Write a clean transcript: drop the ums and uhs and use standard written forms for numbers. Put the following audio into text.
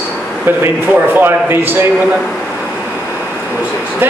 Would have been 4 or 5 BC, wouldn't it? 4, 6.